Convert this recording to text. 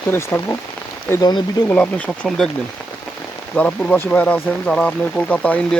Fresh থাকবো। এই ধরনের ভিডিওগুলো আপনি সবসময় দেখবেন। যারা প্রবাসী ভাইয়েরা আছেন, যারা আপনি কলকাতা, ইন্ডিয়া।